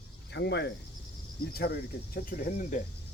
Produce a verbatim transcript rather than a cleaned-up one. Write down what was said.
장마에 일 차로 이렇게 채취를 했는데.